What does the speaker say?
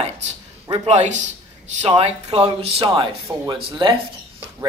Replace, side, close, side, forwards, left.